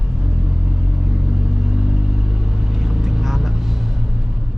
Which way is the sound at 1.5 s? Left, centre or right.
Centre.